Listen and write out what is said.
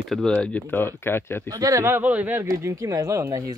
Tedd bele egyet a kártyát is. Na gyere, valahogy vergődjünk ki, mert ez nagyon nehéz.